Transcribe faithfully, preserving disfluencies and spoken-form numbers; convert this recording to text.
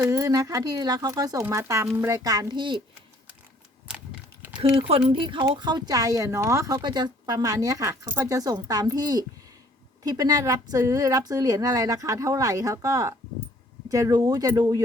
ซื้อนะคะ ที่แล้วเขาก็ส่งมาตามรายการที่ คือคนที่เขาเข้าใจอ่ะเนาะเขาก็จะประมาณเนี้ยค่ะเขาก็จะส่งตามที่ ที่เป็นน่ารับซื้อรับซื้อเหรียญอะไรราคาเท่าไหร่เขาก็ จะรู้จะดูอยู่